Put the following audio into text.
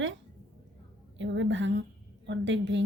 এভাবে অর্ধেক ভেঙে।